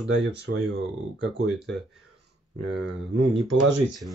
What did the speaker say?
Дает свое какое-то, ну, неположительное.